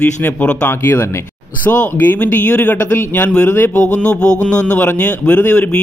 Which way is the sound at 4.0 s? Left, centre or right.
Centre.